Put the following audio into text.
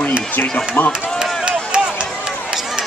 Jacob Monk.